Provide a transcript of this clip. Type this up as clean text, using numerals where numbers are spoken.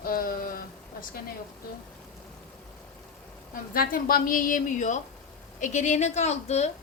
Başka ne yoktu? Zaten bamya yemiyor. Geriye ne kaldı?